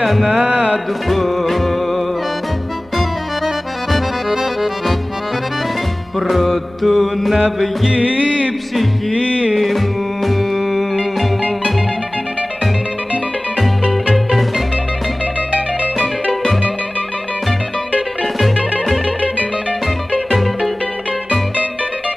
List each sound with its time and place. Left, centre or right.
0.0 s a sound: centre
0.5 s music: right
1.0 s music: centre
6.1 s music: centre
7.9 s music: right
9.5 s music: centre
18.2 s music: centre